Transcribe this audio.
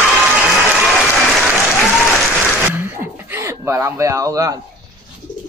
Balambai ako gan.